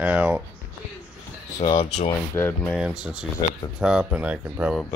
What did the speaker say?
Out. So I'll join Dead Man since he's at the top, and I can probably